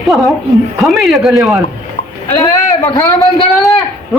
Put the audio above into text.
તો ખમી લે લેવાનું. અલે એ બખાડા બંધ કરો ને.